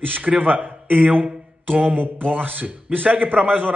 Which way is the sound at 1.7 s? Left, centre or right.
Right.